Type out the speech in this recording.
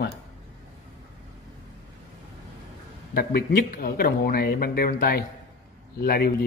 Đặc biệt nhất ở cái đồng hồ này em đang đeo lên tay là điều gì?